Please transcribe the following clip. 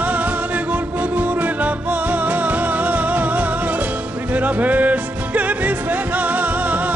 Le golpeó duro el amor. Primera vez que mis venas.